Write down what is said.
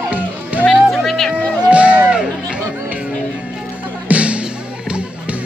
Go ahead and sit right there.